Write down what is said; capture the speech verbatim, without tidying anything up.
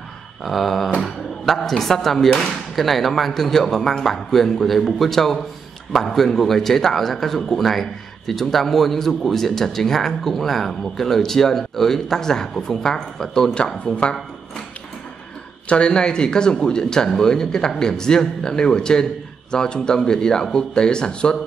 Uh, đắt thì sắt ra miếng. Cái này nó mang thương hiệu và mang bản quyền của thầy Bùi Quốc Châu, bản quyền của người chế tạo ra các dụng cụ này. Thì chúng ta mua những dụng cụ diện chẩn chính hãng cũng là một cái lời tri ân tới tác giả của phương pháp và tôn trọng phương pháp. Cho đến nay thì các dụng cụ diện chẩn với những cái đặc điểm riêng đã nêu ở trên do Trung tâm Việt Y Đạo Quốc tế sản xuất.